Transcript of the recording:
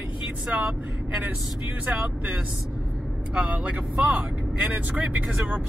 It heats up and it spews out this like a fog, and it's great because it